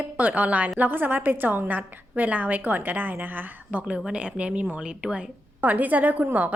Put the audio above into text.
เปิดออนไลน์ เราก็สามารถไปจองนัดเวลาไว้ก่อนก็ได้นะคะ บอกเลยว่าในแอปนี้มีหมอฤทธิ์ด้วย ก่อนที่จะเลือกคุณหมอ